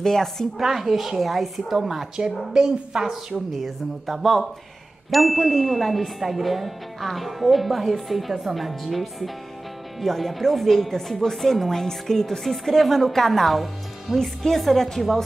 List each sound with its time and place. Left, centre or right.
0.0 s speech: centre
0.6 s a woman's voice: centre
2.1 s a woman's voice: centre
3.5 s speech: centre